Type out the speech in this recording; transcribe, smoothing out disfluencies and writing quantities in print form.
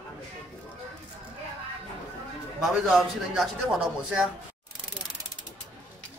Và bây giờ em xin đánh giá chi tiết hoạt động của xe.